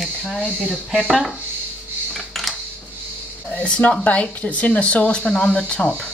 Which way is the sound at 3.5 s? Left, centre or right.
Left.